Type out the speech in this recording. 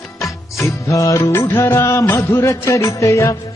ಸಿದ್ಧಾರೂಢರ ಮಧುರ ಚರಿತೆಯ.